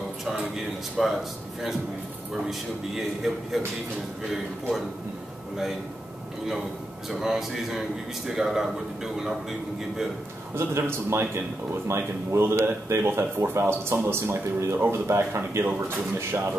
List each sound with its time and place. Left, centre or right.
1.0 s speech: centre
3.6 s speech: centre
7.1 s a man's voice: centre
10.5 s speech: right